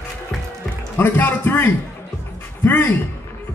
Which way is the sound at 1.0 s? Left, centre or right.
Left.